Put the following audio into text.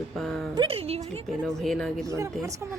ಸ್ವಲ್ಪ ಸ್ವಲ್ಪ ಏನೋ ಏನಾಗಿದ್ವಂತೆ.